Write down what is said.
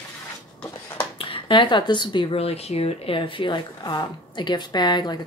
And I thought this would be really cute if you like a gift bag, like a